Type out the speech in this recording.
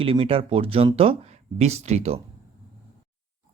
Kilometre পর্যন্ত বিস্তৃত।